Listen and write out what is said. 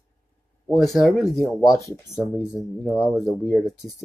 Well, I said I really didn't watch it for some reason. You know, I was a weird autistic.